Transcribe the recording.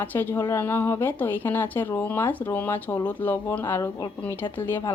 মাছের ঝোল রান্না হবে। তো এখানে আছে রৌ মাছ। রৌ মাছ হলুদ, লবণ আর অল্প মিঠা তেল দিয়ে ভালো।